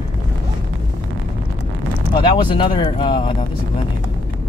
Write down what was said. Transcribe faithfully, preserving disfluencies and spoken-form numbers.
Oh, that was another, uh, no, this is Glen Haven.